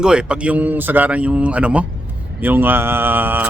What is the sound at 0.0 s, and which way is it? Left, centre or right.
A man's voice, centre.